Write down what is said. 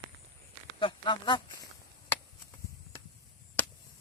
নাম নাম।